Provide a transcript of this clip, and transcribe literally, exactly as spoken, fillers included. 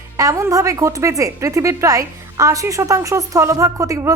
এমনভাবে ঘটবে যে পৃথিবীর প্রায় আশি শতাংশ স্থলভাগ ক্ষতিগ্রস্ত।